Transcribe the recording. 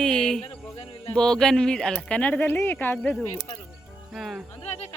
ಬೋಗನ್ ಅಲ್ಲ, ಕನ್ನಡದಲ್ಲಿ ಕಾಗದದ ಹೂವು. ಹಾಂ.